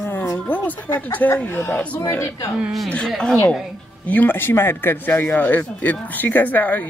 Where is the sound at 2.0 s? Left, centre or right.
Left.